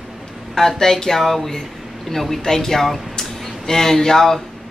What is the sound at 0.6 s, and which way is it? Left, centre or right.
Speech, centre.